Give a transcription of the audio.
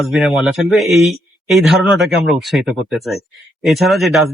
ডাস্টবিনে ময়লা ফেলবে, এই এই ধারণাটাকে আমরা উৎসাহিত করতে চাই। এছাড়া যে।